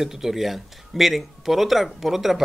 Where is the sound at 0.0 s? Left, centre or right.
Centre.